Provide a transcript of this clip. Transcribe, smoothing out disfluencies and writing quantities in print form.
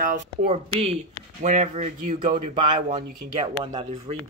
Or B, whenever you go to buy one, you can get one that is rebranded.